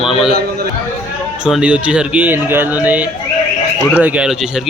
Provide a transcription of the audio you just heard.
చూడండి, ఇది వచ్చేసరికి ఎన్ని కాయలు ఉన్నాయి? 120 కాయలు వచ్చేసరికి.